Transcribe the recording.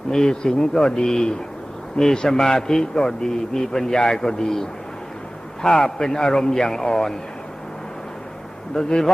มีศีลก็ดี มีสมาธิก็ดี มีปัญญาก็ดี ถ้าเป็นอารมณ์อย่างอ่อน โดยเฉพาะ